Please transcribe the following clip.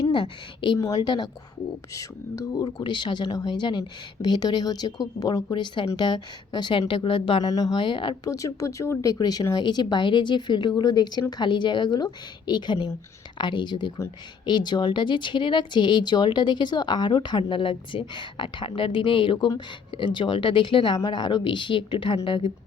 না এই মলটা না খুব সুন্দর করে সাজানো হয় জানেন। ভেতরে হচ্ছে খুব বড় করে সান্টা ক্লজ বানানো হয় আর প্রচুর প্রচুর ডেকোরেশন হয়। এই যে বাইরে যে ফিল্ডগুলো দেখছেন, খালি জায়গাগুলো, এইখানেও। আর এই যে দেখুন, এই জলটা যে ছেড়ে রাখছে, এই জলটা দেখে তো আরও ঠান্ডা লাগছে। আর ঠান্ডার দিনে এরকম জলটা দেখলে না আমার আরও বেশি একটু ঠান্ডা।